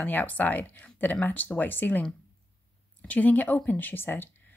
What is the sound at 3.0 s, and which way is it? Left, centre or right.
A woman's voice, left.